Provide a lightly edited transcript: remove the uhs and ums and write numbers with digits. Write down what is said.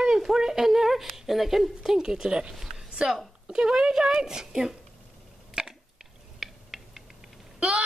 And put it in there, and I can thank you today. So, okay, ready, guys? Yeah.